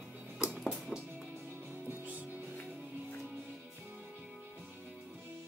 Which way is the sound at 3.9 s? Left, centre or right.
Right.